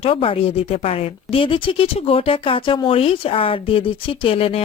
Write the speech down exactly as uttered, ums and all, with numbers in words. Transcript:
বাড়িয়ে দিতে পারেন। দিয়ে দিচ্ছি কিছু গোটা কাঁচা মরিচ আর দিয়ে দিচ্ছি টেলে নেওয়া।